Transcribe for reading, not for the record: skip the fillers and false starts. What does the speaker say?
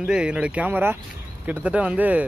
வந்து என்னோடய கேமரா கிட்டத்தட்ட வந்து.